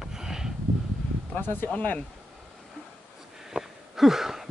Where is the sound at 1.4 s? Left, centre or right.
Left.